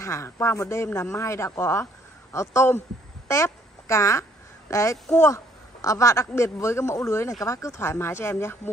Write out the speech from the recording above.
Thả qua một đêm là mai đã có tôm, tép, cá, đấy, cua. Và đặc biệt với cái mẫu lưới này các bác cứ thoải mái cho em nhé.